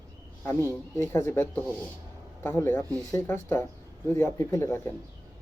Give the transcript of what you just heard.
আমি এই কাজে ব্যর্থ হব, তাহলে আপনি সেই কাজটা যদি আপনি ফেলে রাখেন।